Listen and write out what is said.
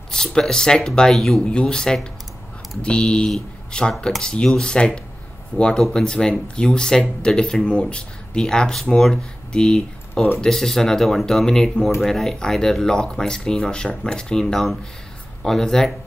Set by you. You set the shortcuts, you set what opens when, you set the different modes, the apps mode, the, oh, this is another one, terminate mode, where I either lock my screen or shut my screen down, all of that.